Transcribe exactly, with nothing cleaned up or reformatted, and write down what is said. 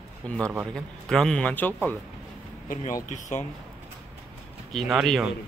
Ундар бар экен. Гранун канча болуп калды? Бир миң алты жүз сом. Кийин Орион.